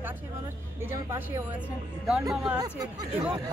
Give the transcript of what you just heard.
কাছের মানুষ, এই যে আমার পাশে ও আছেন, ডন মামা আছে এবং।